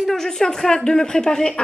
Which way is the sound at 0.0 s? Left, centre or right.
Centre.